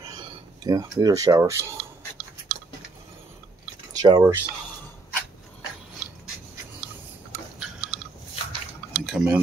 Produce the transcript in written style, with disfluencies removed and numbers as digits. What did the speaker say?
Yeah, these are showers. Showers. And come in.